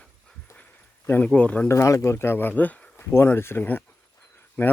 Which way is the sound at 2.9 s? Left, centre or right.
Left.